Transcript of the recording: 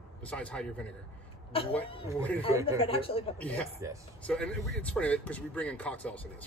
Besides Hide Your Vinegar, what And the Red Hot Chili Peppers. Yeah. Yes. So, and it's funny because we bring in cocktails to this.